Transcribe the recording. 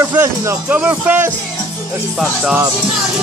Oktoberfest in Oktoberfest? That's fucked up.